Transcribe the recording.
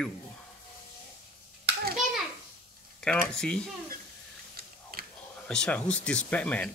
Cannot. Cannot see? Aisya, who's this Batman?